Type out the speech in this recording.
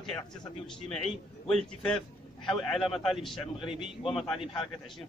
الاقتصادي والاجتماعي والالتفاف على مطالب الشعب المغربي ومطالب حركة 20.